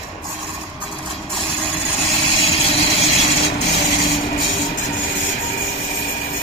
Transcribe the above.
(no speech)